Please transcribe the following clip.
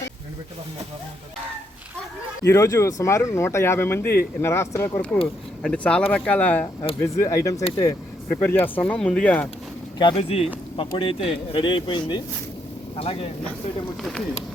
ఈరోజు సుమారు 150 మంది నిరాశ్రయుల కొరకు అంటే చాలా రకాల వెజ్ ఐటమ్స్ అయితే ప్రిపేర్ చేస్తున్నాం. ముందుగా క్యాబేజీ పకోడీ అయితే రెడీ అయిపోయింది. అలాగే నెక్స్ట్ ఐటమ్ వచ్చేసి